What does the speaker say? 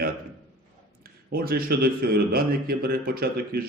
Отже, щодо цього Йордан, який бере початок із